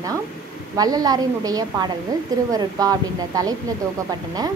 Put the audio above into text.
வள்ளலாரினுடைய பாடல்கள் திருவருட்பா அப்படின்ற தலைப்பில் தொகுக்கப்பட்டன.